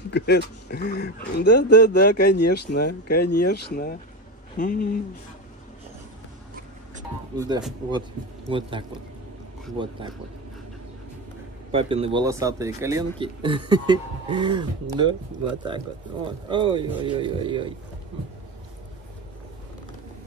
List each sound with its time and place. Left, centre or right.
0.1 s speech: left
7.3 s speech: centre
11.7 s speech: centre